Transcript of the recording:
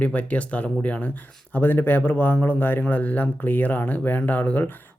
പറ്റിയ സ്ഥലം കൂടിയാണ്. അപ്പോൾ ഇതിന്റെ പേപ്പർ ഭാഗങ്ങളും കാര്യങ്ങളെല്ലാം ക്ലിയറാണ്. വേണ്ട ആളുകൾ.